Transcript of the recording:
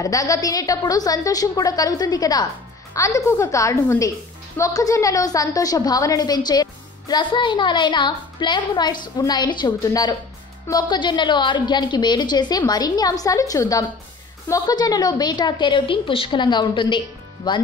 సరదాగా తినేటప్పుడు సంతోషం కూడా కలుగుతుంది కదా, అందుకు ఒక కారణం ఉంది. మొక్కజొన్నలో సంతోష భావనను పెంచే రసాయనాలైన ఫ్లేవనాయిడ్స్ ఉన్నాయని చెబుతున్నారు. మొక్కజొన్నలో ఆరోగ్యానికి మేలు చేసే మరిన్ని అంశాలు చూద్దాం. మొక్కజొన్నలో బీటా కెరోటిన్ పుష్కలంగా ఉంటుంది. 100